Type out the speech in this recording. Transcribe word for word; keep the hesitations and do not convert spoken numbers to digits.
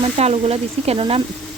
আলুগুলো দিছি, কেননা।